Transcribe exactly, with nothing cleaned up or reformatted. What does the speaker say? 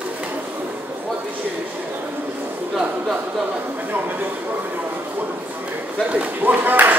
Вот еще, еще. Туда, туда, туда, Вадик. На нем, на нем, на нем, на нем. Вот хорошо.